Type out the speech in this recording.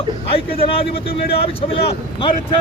ഐക്യ ജനാധിപത്യ മുന്നണിയുടെ ആവശ്യമില്ല. മറിച്ച്.